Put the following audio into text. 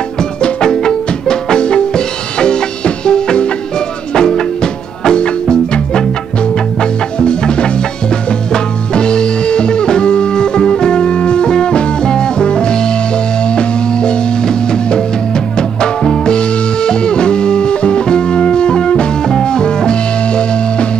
(no speech)